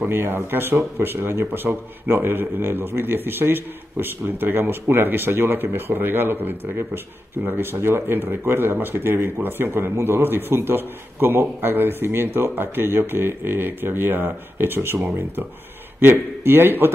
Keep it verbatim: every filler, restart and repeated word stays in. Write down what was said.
Ponía al caso, pues el año pasado, no, en el dos mil dieciséis, pues le entregamos una arguisayola, que mejor regalo que le entregué, pues que una arguisayola en recuerdo, además que tiene vinculación con el mundo de los difuntos, como agradecimiento a aquello que, eh, que había hecho en su momento. Bien, y hay otra.